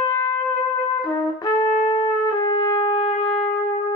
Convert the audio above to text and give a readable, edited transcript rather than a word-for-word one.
(no speech)